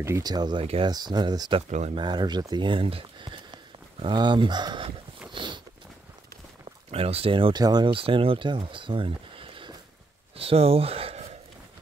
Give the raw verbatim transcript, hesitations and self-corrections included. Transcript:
Details, I guess. None of this stuff really matters at the end. Um, I don't stay in a hotel, I don't stay in a hotel. It's fine. So,